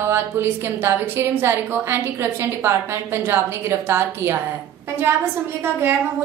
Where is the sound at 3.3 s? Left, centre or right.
Right.